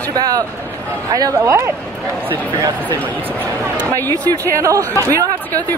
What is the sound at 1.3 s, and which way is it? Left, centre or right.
Speech, right.